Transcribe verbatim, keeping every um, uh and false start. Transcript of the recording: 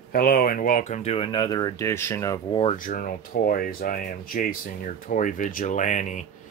Hello and welcome to another edition of War Journal Toys. I am Jason, your toy vigilante.